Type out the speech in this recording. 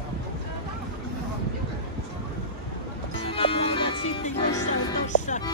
Sitten jossain tossa.